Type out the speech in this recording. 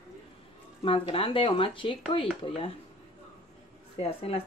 Más grande o más chico y pues ya se hacen las.